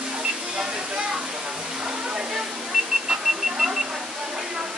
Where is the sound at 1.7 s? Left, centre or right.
Centre.